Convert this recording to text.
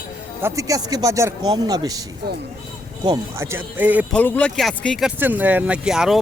তাতে কি আজকে বাজার কম না বেশি? কম। আচ্ছা, এই ফলগুলো কি আজকেই কাটছেন নাকি আরও?